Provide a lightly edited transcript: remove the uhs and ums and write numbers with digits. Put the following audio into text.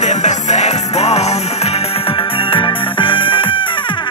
Тебе секс-бомб.